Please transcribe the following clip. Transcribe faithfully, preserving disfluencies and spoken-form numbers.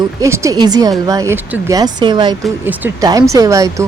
ಎಷ್ಟು ಈಸಿ ಅಲ್ವಾ? ಎಷ್ಟು ಗ್ಯಾಸ್ ಸೇವ್ ಆಯಿತು, ಎಷ್ಟು ಟೈಮ್ ಸೇವ್ ಆಯಿತು.